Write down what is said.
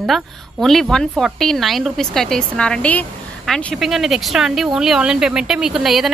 Only 149 రూపీస్కి అయితే ఇస్తున్నారండి. అండ్ షిప్పింగ్ అనేది ఎక్స్ట్రా అండి. Only online పేమెంటే. మీకు ఏదైనా.